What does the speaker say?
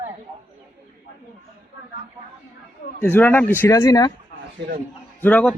এই জোড়ার নাম কি সিরাজি না? জোড়া কত?